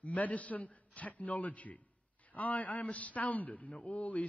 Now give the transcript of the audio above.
Medicine, technology. I am astounded, all these